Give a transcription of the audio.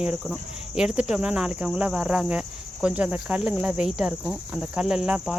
எடுக்கணும். எடுத்துட்டோம்னா நாளைக்கு அவங்களாம் வர்றாங்க, கொஞ்சம் அந்த கல்லுங்கெல்லாம் வெயிட்டாக இருக்கும். அந்த கல்லெல்லாம்.